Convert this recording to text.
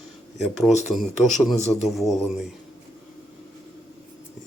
Я просто не то, що незадоволений.